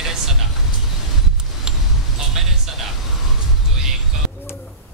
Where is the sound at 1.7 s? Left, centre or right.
Centre.